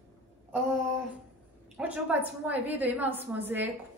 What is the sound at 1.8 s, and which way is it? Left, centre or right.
A woman's voice, centre.